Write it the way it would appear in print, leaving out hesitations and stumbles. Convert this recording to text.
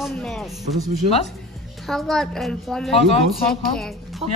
Pommes. Was hast du bestellt? Was? Hotdog und Pommes. Hotdog, Chicken.